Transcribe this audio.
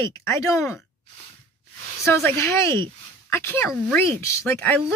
I don't. So I was like, hey, I can't reach. Like, I